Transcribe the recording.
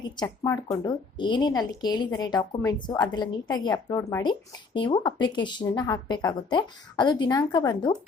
Check ಮಾಡಿಕೊಂಡು ಏನೇನು ಅಲ್ಲಿ ಕೇಳಿದರೆ ಡಾಕ್ಯುಮೆಂಟ್ಸು ಅದೆಲ್ಲ ನೀಟಾಗಿ ಅಪ್ಲೋಡ್ ಮಾಡಿ ನೀವು ಅಪ್ಲಿಕೇಶನನ್ನು ಹಾಕಬೇಕಾಗುತ್ತೆ. ಅದು ದಿನಾಂಕ ಬಂದು.